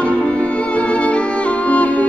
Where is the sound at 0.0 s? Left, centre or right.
Centre.